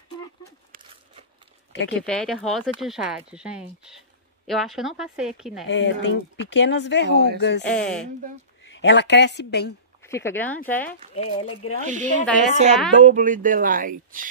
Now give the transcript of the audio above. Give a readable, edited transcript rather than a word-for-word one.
Echeveria rosa de jade, gente. Eu acho que eu não passei aqui nessa. É, tem pequenas verrugas. É. Ela cresce bem. Fica grande, é? É, ela é grande. Que linda. Essa é a Double Delight.